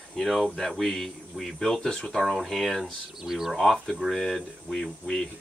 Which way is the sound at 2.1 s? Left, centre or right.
Centre.